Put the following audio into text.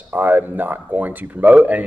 I'm not going to promote any